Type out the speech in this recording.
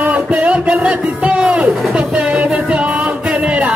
Peor que el resistol, tu prevención genera.